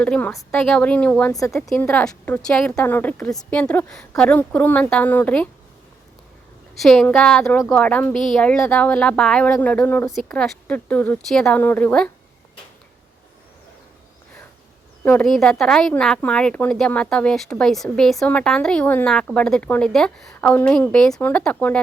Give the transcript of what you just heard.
ರೀ, ಮಸ್ತಾಗ್ಯಾವ್ರಿ. ನೀವು ಒಂದು ಸತಿ ತಿಂದ್ರೆ ಅಷ್ಟು ರುಚಿಯಾಗಿರ್ತಾವೆ ನೋಡ್ರಿ. ಕ್ರಿಸ್ಪಿ ಅಂತೂ ಕರುಮ್ ಕುರುಮ್ ಅಂತಾವೆ ನೋಡ್ರಿ. ಶೇಂಗಾ ಅದ್ರೊಳಗೆ ಗೋಡಂಬಿ ಎಳ್ಳು ಅದಾವಲ್ಲ, ಬಾಯಿ ಒಳಗೆ ನಡು ನಡು ಸಿಕ್ಕರೆ ಅಷ್ಟು ರುಚಿ ಅದಾವೆ ನೋಡ್ರಿ ಇವು. ನೋಡ್ರಿ, ಇದೇ ಥರ ಈಗ ನಾಲ್ಕು ಮಾಡಿ ಇಟ್ಕೊಂಡಿದ್ದೆ. ಮತ್ತು ಅವು ಎಷ್ಟು ಬೇಯಿಸೋ ಮಟ ಅಂದ್ರೆ ಇವು ಒಂದು ನಾಲ್ಕು ಬಡ್ದು ಇಟ್ಕೊಂಡಿದ್ದೆ. ಅವನ್ನು ಹಿಂಗೆ ಬೇಯಿಸ್ಕೊಂಡು ತಕ್ಕೊಂಡೆ.